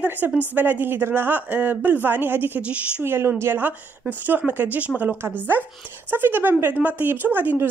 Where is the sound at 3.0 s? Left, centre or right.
Right.